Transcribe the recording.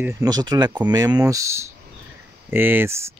Nosotros la comemos, es